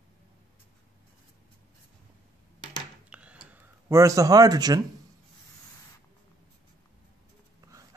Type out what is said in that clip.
Whereas the hydrogen